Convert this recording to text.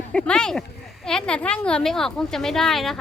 ไม่แอดนะถ้าเหงื่อไม่ออกคงจะไม่ได้นะคะ